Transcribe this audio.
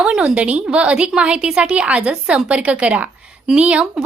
नोंदणी व अधिक माहितीसाठी आजच संपर्क करा. नियम.